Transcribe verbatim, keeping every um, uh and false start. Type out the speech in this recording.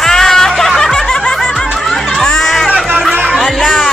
Ah! Ala!